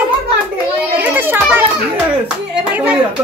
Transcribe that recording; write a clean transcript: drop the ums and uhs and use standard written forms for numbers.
এটা তো সবাই।